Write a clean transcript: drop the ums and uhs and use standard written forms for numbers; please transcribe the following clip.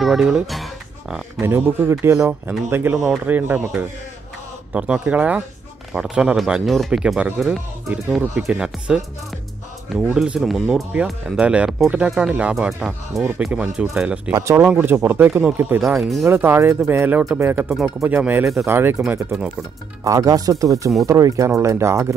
പരിപാടികൾ. Menu book കിട്ടിയല്ലോ, എന്തെങ്കിലും ഒന്ന് ഓർഡർ ചെയ്യണ്ടേ നമുക്ക്? തുറന്നു നോക്കിക്കളയാ. പടച്ചോനറിയുമ്പോൾ 500 റുപ്യക്ക് ബർഗർ, 200 റുപ്യക്ക് നട്ട്സ്, നൂഡിൽസിന് 300 റുപ്യ. എന്തായാലും എയർപോർട്ടിനേക്കാണ് ലാഭം കേട്ടാ. 100 റുപ്യക്ക് മഞ്ചു കിട്ടാ. പച്ചവെള്ളം കുടിച്ച് പുറത്തേക്ക് നോക്കിയപ്പോൾ ഇതാ നിങ്ങൾ താഴേന്ന് മേലോട്ട് മേക്കത്തെ നോക്കുമ്പോൾ ഞാൻ മേലേത്ത് താഴേക്ക് മേക്കത്തെ നോക്കണം. ആകാശത്ത് വെച്ച് മൂത്രമൊഴിക്കാനുള്ള എന്റെ ആഗ്രഹം.